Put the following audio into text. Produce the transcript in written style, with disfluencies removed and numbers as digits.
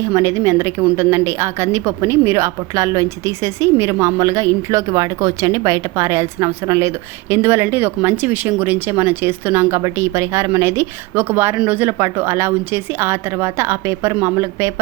అనేది మీ అందరికీ ఉంటుందండి. ఆ కందిపప్పుని మీరు ఆ పొట్లాల్లోంచి తీసేసి మీరు మామూలుగా ఇంట్లోకి వాడుకోవచ్చండి, బయట పారేయాల్సిన అవసరం లేదు. ఎందువల్లంటే ఇది ఒక మంచి విషయం గురించే మనం చేస్తున్నాం కాబట్టి ఈ పరిహారం అనేది ఒక వారం రోజుల పాటు అలా ఉంచేసి ఆ తర్వాత ఆ పేపర్ మామూలుగా పేపర్.